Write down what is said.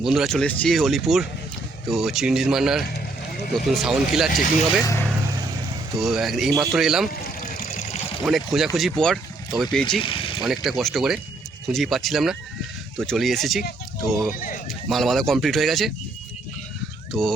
বন্ধুরা চলে এসেছি অলিপুর। তো চিরঞ্জিত মান্নার নতুন সাউন্ড কিলার চেকিং হবে। তো এইমাত্র এলাম, অনেক খোঁজাখুঁজি পর তবে পেয়েছি, অনেকটা কষ্ট করে খুঁজেই পাচ্ছিলাম না, তো চলে এসেছি। তো মাল বাঁধা কমপ্লিট হয়ে গেছে। তো।